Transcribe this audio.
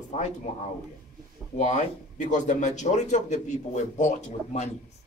Fight Muawiyah. Why? Because the majority of the people were bought with money.